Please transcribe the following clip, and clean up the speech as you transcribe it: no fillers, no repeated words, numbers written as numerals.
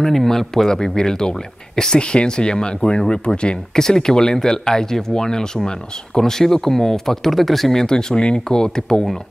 Un animal pueda vivir el doble. Este gen se llama Grim Reaper Gene, que es el equivalente al IGF-1 en los humanos, conocido como factor de crecimiento insulínico tipo 1.